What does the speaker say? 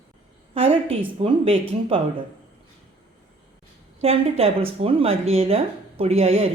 1/2 teaspoon baking powder, 2 table spoon മല്ലിയില പൊടിയായി.